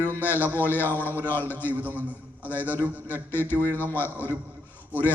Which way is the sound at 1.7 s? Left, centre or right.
Right.